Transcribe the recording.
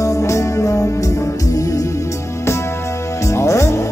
Om lawm ni. A om.